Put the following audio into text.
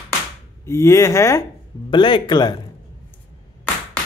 ये है black colour.